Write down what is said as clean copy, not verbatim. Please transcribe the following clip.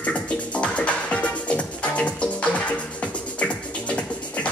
(no speech)